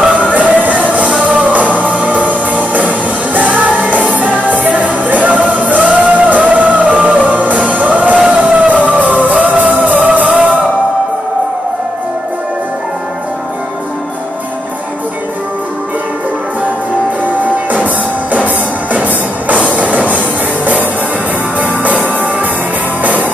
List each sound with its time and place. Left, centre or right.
0.0 s music: right
17.6 s music: right